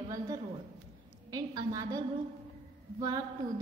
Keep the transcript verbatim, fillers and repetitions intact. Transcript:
Level the road, and another group work to.